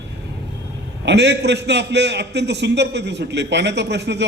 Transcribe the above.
अनेक प्रश्न आपले अत्यंत सुंदर पद्धतीने सुटले. पाण्याचा प्रश्न जो